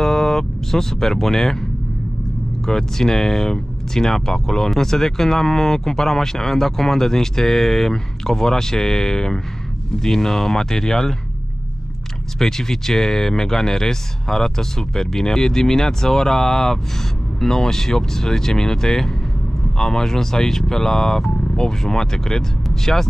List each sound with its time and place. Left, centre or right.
0.0 s speech: centre
2.6 s speech: centre
12.4 s speech: centre